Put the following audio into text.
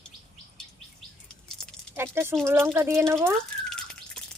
একটা শুকনো লঙ্কা দিয়ে নেবো।